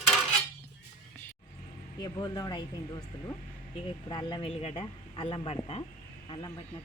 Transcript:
ఇక బోల్దోడు అయిపోయింది దోస్తులు. ఇక ఇప్పుడు అల్లం వెల్లిగడ్డ అల్లం పడతా. అల్లం పట్టిన.